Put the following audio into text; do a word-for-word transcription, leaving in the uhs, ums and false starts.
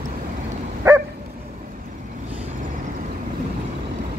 (no speech)